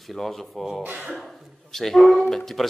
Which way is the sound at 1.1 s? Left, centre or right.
Centre.